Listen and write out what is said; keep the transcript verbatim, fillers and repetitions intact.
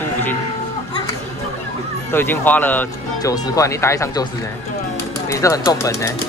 五星，都已经花了九十块，你打一场九十呢？你这很重本呢。